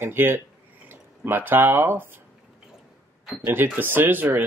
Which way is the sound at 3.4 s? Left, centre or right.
Right.